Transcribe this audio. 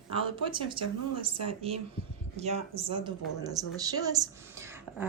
Але потім втягнулася, і я задоволена залишилась.